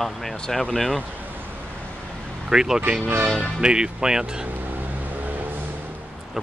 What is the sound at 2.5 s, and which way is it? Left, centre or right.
Speech, centre.